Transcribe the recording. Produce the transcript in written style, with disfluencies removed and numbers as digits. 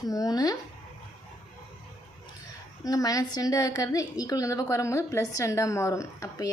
3. இங்கே மைனஸ் ரெண்டாக இருக்கிறது ஈக்குவல் இந்த பக்கம் வரும்போது ப்ளஸ் ரெண்டாக மாறும். அப்போ.